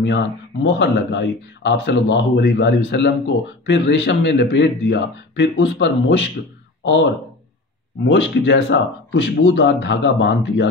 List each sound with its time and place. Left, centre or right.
0.7 s speech: left
8.1 s speech: left